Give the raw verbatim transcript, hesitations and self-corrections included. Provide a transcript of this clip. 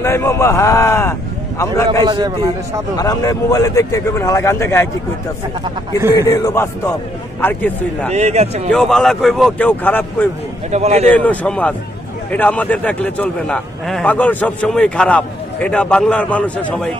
নাই মামা, হ্যাঁ আমরা খাই স্মৃতি। আর আপনি মোবাইলে দেখতে কইবেন হালা গাঞ্জা খায় কি কইতাছে, কিন্তু এটা হলো বাস্তব, আর কিছুই না। কেউ বালা কইবো, কেউ খারাপ কইবো, এটা হলো সমাজ, এটা আমাদের দেখলে চলবে না। পাগল সব সময় খারাপ, এটা বাংলার মানুষের সবাই।